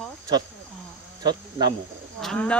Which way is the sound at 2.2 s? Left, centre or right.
Centre.